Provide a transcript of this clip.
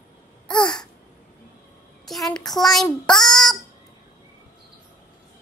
Ugh. Can't climb up.